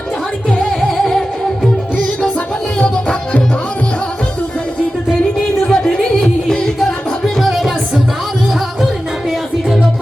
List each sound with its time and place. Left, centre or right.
0.6 s music: centre
2.7 s music: left
5.6 s music: centre
7.3 s music: centre